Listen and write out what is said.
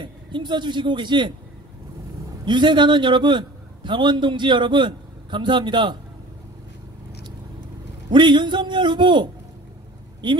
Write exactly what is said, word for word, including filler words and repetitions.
힘써주시고 계신 유세단원 여러분, 당원 동지 여러분, 감사합니다. 우리 윤석열 후보.